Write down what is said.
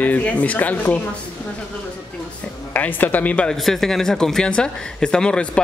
Mixcalco. Nosotros los surtimos. Ahí está también para que ustedes tengan esa confianza. Estamos respaldando.